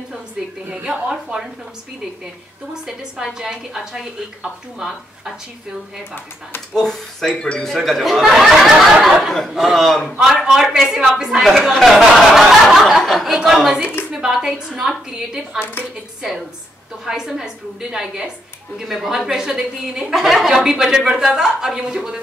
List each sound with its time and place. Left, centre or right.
0.8 s speech: centre
2.7 s speech: centre
6.7 s speech: centre
7.7 s speech: centre
10.2 s speech: centre
11.1 s speech: centre
11.4 s speech: centre
15.6 s a woman's voice: left
17.0 s speech: centre